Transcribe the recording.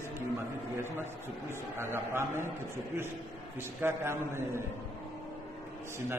Και οι μαθήτριές μας, τους οποίους αγαπάμε και τους οποίους φυσικά κάνουμε συναντήσεις.